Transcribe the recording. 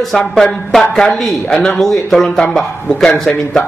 Sampai 4 kali anak murid tolong tambah, bukan saya minta.